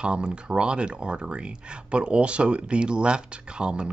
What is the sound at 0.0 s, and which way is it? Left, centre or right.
Speech, right.